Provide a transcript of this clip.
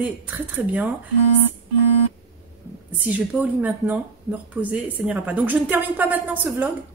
Très très bien. Si je vais pas au lit maintenant, me reposer, ça n'ira pas. Donc je ne termine pas maintenant ce vlog.